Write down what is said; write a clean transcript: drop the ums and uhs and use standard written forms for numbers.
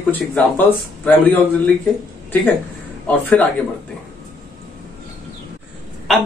कुछ examples primary auxiliary के, ठीक है, और फिर आगे बढ़ते हैं। अब।